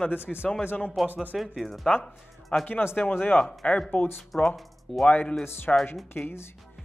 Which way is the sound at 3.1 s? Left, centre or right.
Left.